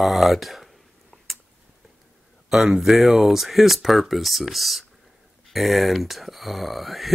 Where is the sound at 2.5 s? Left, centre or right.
Centre.